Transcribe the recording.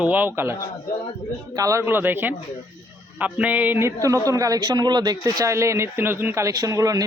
Wow colour, কালারগুলো দেখেন। আপনি এই নিত্য নতুন কালেকশনগুলো দেখতে চাইলে নিত্য নতুন কালেকশনগুলো।